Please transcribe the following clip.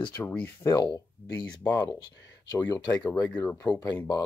Is to refill these bottles. So you'll take a regular propane bottle.